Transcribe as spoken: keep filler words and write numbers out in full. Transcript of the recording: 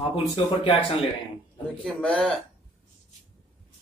आप उसके ऊपर क्या एक्शन ले रहे हैं? देखिए, मैं।